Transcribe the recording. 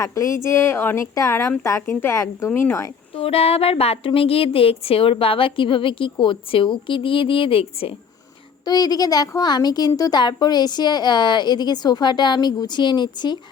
থাকলেই যে অনেকটা আরাম তা কিন্তু একদমই নয়। তো ওরা আবার বাথরুমে গিয়ে দেখছে ওর বাবা কিভাবে কি করছে, উকি দিয়ে দিয়ে দেখছে। তো এদিকে দেখো আমি কিন্তু তারপর এসে এদিকে সোফাটা আমি গুছিয়ে নিচ্ছি।